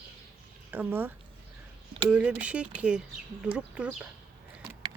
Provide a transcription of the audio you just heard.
Ama öyle bir şey ki durup durup.